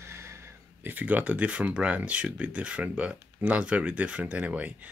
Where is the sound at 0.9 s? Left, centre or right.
Right.